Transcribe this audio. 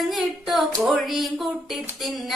ിട്ടോ കോഴിയും കൂട്ടി തിന്ന.